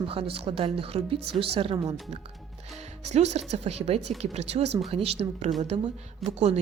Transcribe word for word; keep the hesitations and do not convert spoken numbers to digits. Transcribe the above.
Механоскладальних робіт слюсар-ремонтник. Слюсар – це фахівець, який працює з механічними приладами, виконує.